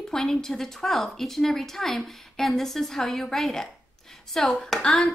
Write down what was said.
Pointing to the 12 each and every time, and this is how you write it. So on